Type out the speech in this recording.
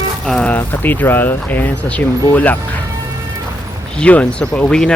Cathedral and sa Shymbulak. Yun, so pauwi na.